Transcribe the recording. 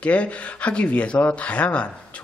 하기 위해서 다양한